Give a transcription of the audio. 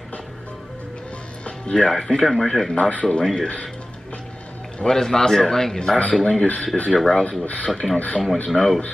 Yeah, I think I might have nasolingus. What is nasolingus? Yeah, nasolingus is the arousal of sucking on someone's nose.